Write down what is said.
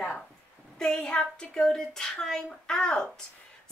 They have to go to time out.